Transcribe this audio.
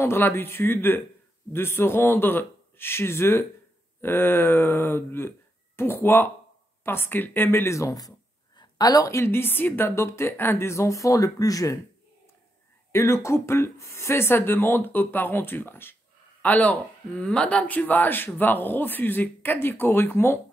L'habitude de se rendre chez eux. Pourquoi? Parce qu'il aimait les enfants. Alors il décide d'adopter un des enfants le plus jeune. Et le couple fait sa demande aux parents Tuvache. Alors, Madame Tuvache va refuser catégoriquement.